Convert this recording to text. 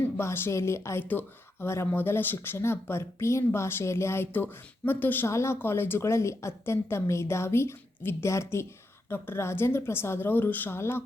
ಭಾಷೆಯಲ್ಲಿ ಆಯಿತು. ಅವರ ಮೊದಲ ಶಿಕ್ಷಣ ಪರ್ಷಿಯನ್ ಭಾಷೆಯಲ್ಲಿ ಆಯಿತು ಮತ್ತು ಶಾಲಾ ಕಾಲೇಜುಗಳಲ್ಲಿ ಅತ್ಯಂತ ಮೇಧಾವಿ ವಿದ್ಯಾರ್ಥಿ. ಡಾಕ್ಟರ್ ರಾಜೇಂದ್ರ ಪ್ರಸಾದ್ರವರು ಶಾಲಾ.